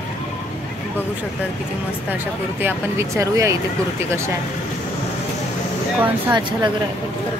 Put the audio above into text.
बघू शकता किती मस्त अशा कुर्ती. आपण विचारूया इथे कुर्ती कशा आहेत. कौन सा अच्छा लग रहा है?